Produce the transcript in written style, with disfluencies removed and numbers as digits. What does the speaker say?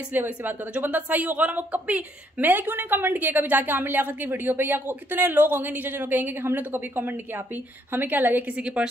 इसलिए वैसी बात करता है। जो बंदा सही होगा ना वो कभी, मैंने क्यों नहीं कमेंट किया कभी जाके आमिर लियाकत की वीडियो पे, या कितने लोग होंगे नीचे जो कहेंगे कि हमने तो कभी कमेंट नहीं किया, आप ही हमें क्या लगे किसी की।